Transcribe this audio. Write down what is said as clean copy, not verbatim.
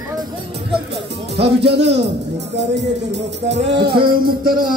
Tabii canım. Muhtarı getir muhtarı. Bu köyün muhtarı.